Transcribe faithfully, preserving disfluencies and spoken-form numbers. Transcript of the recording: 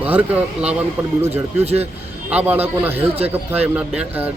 બહાર ક- લાવવાનું પણ બીડું ઝડપ્યું છે. આ બાળકોના હેલ્થ ચેકઅપ થાય, એમના.